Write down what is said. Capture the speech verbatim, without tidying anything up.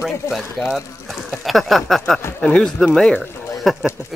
Thank God. And who's the mayor?